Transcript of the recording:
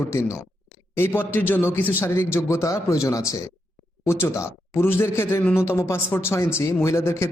উত্তীর্ণ। এই পদটির জন্য কিছু শারীরিক যোগ্যতা প্রয়োজন আছে। উচ্চতা: পুরুষদের ক্ষেত্রে ন্যূনতম 5 ফুট 6 ইঞ্চি, মহিলাদের ক্ষেত্রে।